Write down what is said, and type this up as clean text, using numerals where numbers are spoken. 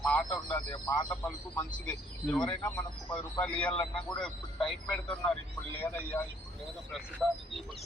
మాట ఉండదు, మాట పలుకు మంచిది. ఎవరైనా మనకు 10 రూపాయలు ఇవ్వాలన్నా కూడా ఇప్పుడు టైం పెడుతున్నారు. ఇప్పుడు లేదయ్యా, ఇప్పుడు లేదు, ప్రస్తుతానికి ఇప్పుడు.